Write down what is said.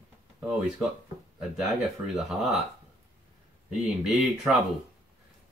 Oh, he's got a dagger through the heart. He's in big trouble.